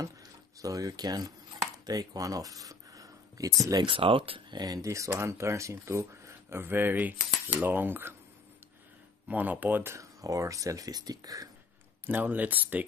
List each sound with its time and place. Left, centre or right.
0.0 s speech: right
3.7 s speech: right
4.6 s speech: right
9.3 s speech: right
9.9 s speech: right
12.1 s speech: right